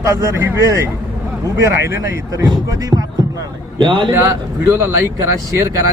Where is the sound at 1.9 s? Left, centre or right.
Right.